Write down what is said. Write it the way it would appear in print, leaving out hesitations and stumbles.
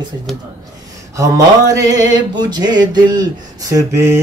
सजदे। हमारे बुझे दिल से।